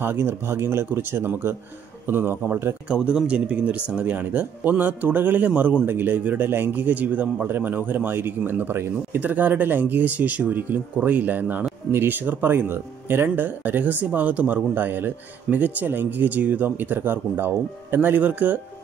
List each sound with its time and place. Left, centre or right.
0.0 s a man's voice: right
2.9 s a man's voice: centre